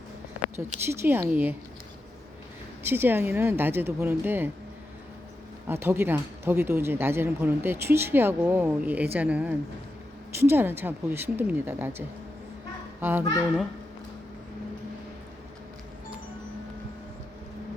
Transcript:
저 치즈양이, 치즈양이는 낮에도 보는데, 아, 덕이도 이제 낮에는 보는데 춘식이하고 이 애자는 춘자는 참 보기 힘듭니다, 낮에. 아, 근데 오늘.